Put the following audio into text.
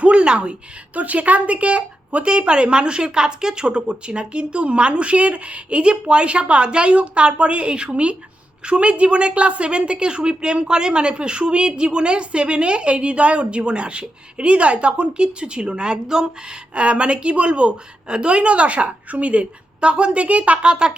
ভুল না হই। তো সেখান থেকে হতেই পারে মানুষের কাজকে ছোট করছি না, কিন্তু মানুষের এই যে পয়সা পাওয়া, যাই হোক। তারপরে এই সুমির জীবনে ক্লাস 7 থেকে সুমি প্রেম করে, মানে সুমির জীবনে 7-এ এই হৃদয় ওর জীবনে আসে। হৃদয় তখন কিচ্ছু ছিল না, একদম মানে কি বলবো, দৈন্যদশা সুমিদের। তখন থেকেই তাকা।